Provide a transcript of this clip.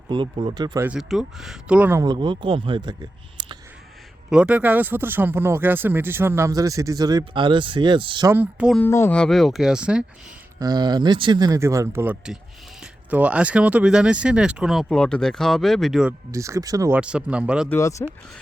প্লটের প্রাইস একটু তুলনামূলকভাবে কম হয়ে থাকে। প্লটের কাগজপত্র সম্পূর্ণ ওকে আছে, মিউটেশন, নামজারি, সিটি জরিপ, RSCS সম্পূর্ণভাবে ওকে আছে। নিশ্চিন্তে নিতে পারেন প্লটটি। তো আজকের মতো বিদায় নিচ্ছি, নেক্সট কোনো প্লটে দেখা হবে। ভিডিও ডিসক্রিপশনে হোয়াটসঅ্যাপ নাম্বার দেওয়া আছে।